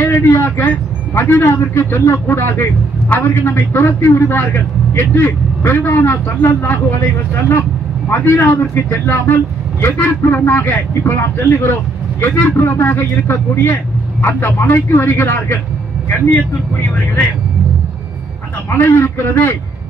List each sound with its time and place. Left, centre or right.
0.1 s a man's voice: left
8.1 s a man's voice: left
18.7 s a man's voice: left